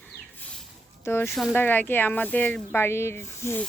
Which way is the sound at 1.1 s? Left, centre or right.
Left.